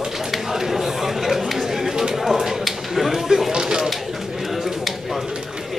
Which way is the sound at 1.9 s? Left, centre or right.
Right.